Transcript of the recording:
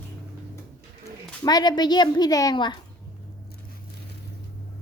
ไม่ได้ไปเยี่ยมพี่แดงว่ะ